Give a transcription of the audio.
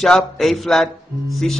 Sharp, A flat, C.